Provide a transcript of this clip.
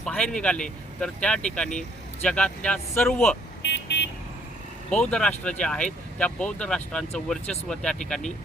बाहेर निघाले तर त्या ठिकाणी जगातल्या सर्व बौद्ध राष्ट्र जे आहेत त्या बौद्ध राष्ट्रांचं वर्चस्व त्या ठिकाणी.